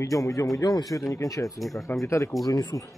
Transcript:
Идем, идем, идем, и все это не кончается никак. Там Виталика уже несут.